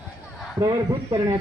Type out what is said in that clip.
प्रवर्धित करण्यात.